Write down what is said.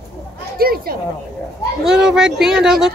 Little red panda, look.